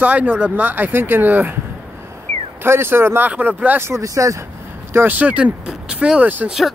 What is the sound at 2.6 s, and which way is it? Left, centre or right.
Speech, right.